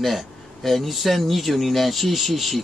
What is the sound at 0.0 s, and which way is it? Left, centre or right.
Speech, centre.